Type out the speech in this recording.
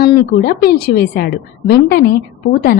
కూడా పీల్చివేశాడు. వెంటనే పూతన.